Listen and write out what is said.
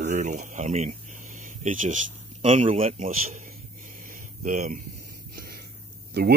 Brutal. I mean, it's just unrelentless. The wood.